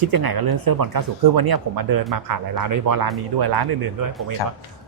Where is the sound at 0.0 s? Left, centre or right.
Right.